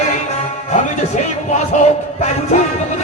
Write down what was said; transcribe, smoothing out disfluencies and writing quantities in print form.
আমি যে সেই উপাসক। তাই বুঝি?